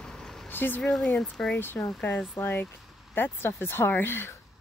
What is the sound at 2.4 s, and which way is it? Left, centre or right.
A woman's voice, left.